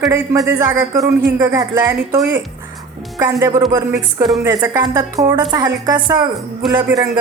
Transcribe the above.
कढईमध्ये जागा करून हिंग घातला आणि तोही कांद्याबरोबर मिक्स करून घ्यायचा. कांदा थोडासा हलकासा गुलाबी रंग.